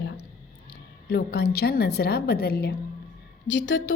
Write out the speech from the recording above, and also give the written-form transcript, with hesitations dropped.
लोकांच्या नजरा बदलल्या. जिथं तो.